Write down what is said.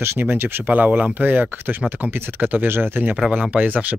Też nie będzie przypalało lampy. Jak ktoś ma taką 500, to wie, że tylnia prawa lampa jest zawsze